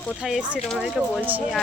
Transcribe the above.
কোথায় এসেছি তোমাদেরকে বলছি। আর